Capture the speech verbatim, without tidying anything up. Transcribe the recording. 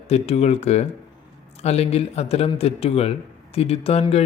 തെറ്റുകൾക്ക് അല്ലെങ്കിൽ അത്തരം തെറ്റുകൾ തിരുത്താൻ.